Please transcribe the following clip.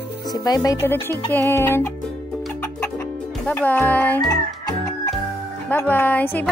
Say bye-bye to the chicken. Bye-bye. Bye-bye. Say